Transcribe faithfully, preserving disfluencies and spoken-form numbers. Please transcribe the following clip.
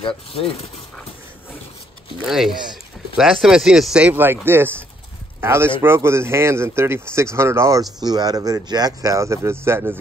Got the safe. Nice. Last time I seen a safe like this, Alex broke with his hands and thirty-six hundred dollars flew out of it at Jack's house after it sat in his